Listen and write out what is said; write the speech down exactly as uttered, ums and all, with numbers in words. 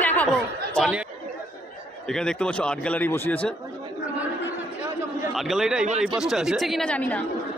দেখাবো। পানি। এখানে দেখতে পাচ্ছ আর্ট গ্যালারি বসিয়েছে। আর্ট গ্যালারিটা এবার এই পাশটা আছে। দিচ্ছে কিনা জানি না।